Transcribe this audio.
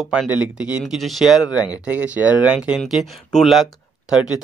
पांडे लिखते कि इनकी जो शेयर रैंक है, ठीक है, शेयर रैंक है इनकी 2,30।